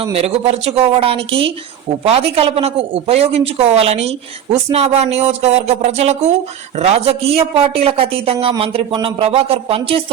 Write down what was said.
మెరుగుపరుచుకోవడానికి, ఉపాధి కల్పనకు ఉపయోగించుకోవాలని హుస్నాబాద్ నియోజకవర్గ ప్రజలకు రాజకీయ పార్టీలకు అతీతంగా మంత్రి పొన్నం ప్రభాకర్ పనిచేస్తూ.